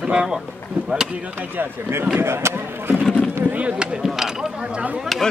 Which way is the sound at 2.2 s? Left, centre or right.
Right.